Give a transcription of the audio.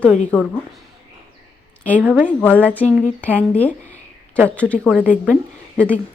তৈরি করব। এইভাবে গলদা চিংড়ির ঠ্যাং দিয়ে চচ্চড়ি করে দেখবেন, যদি।